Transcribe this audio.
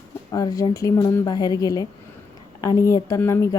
Urgently म्हणून बाहेर गेले आणि येताना मी.